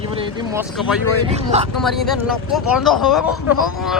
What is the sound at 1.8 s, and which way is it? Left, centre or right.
Speech, centre.